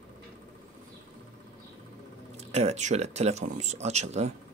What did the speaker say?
Evet, şöyle telefonumuz açıldı.